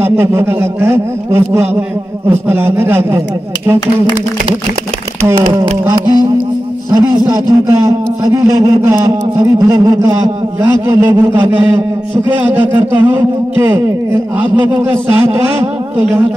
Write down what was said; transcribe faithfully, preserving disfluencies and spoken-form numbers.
आपको मौका लगता है उसको आपने उस प्लान में रख दें, क्योंकि तो बाकी सभी साथियों का, सभी लोगों का, सभी बुजुर्गों का, यहाँ के लोगों का मैं शुक्रिया अदा करता हूँ कि आप लोगों का साथ रहा तो यहाँ।